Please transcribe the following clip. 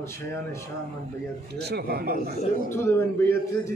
شایان شان ونڄ بیعت تھئے۔ تے اتھوں دے ونڄ بیعت تھئے۔